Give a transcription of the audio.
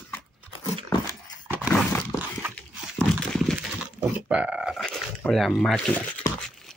Opa, olha a máquina.